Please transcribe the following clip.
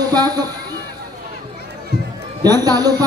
Dan tak lupa.